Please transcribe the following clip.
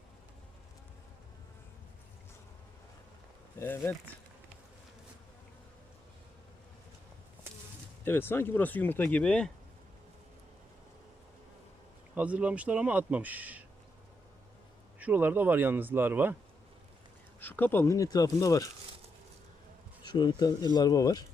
Evet. Evet, sanki burası yumurta gibi. Hazırlamışlar ama atmamış. Şuralarda var yalnız larva. Şu kapalının etrafında var. Şurada larva var.